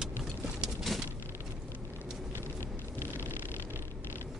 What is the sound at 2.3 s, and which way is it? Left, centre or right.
Vehicle, left.